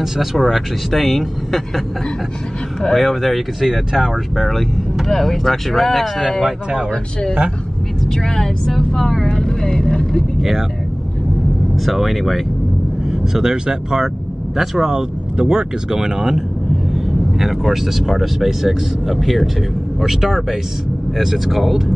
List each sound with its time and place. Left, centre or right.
0.0 s speech: centre
2.9 s speech: centre
4.4 s speech: centre
6.9 s speech: centre
9.3 s speech: centre
11.7 s speech: centre
13.1 s speech: centre